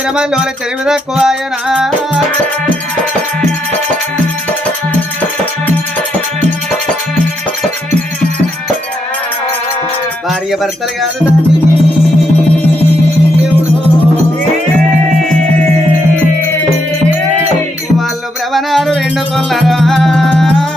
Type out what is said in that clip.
మల్లోల తెలివి తక్కువాయనా. భార్య భర్తలు కాదు వాళ్ళు భ్రవణాలు రెండు కొల్లరా.